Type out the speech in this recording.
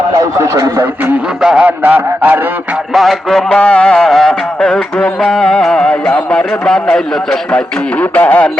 বানাইছে শরীফ ভাই দিবানা। আরে মা গো মা, ও গো মা, আমার বানাইলো চশমা দিবানা।